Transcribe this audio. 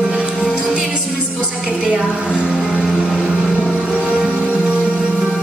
Tú tienes una esposa que te ama.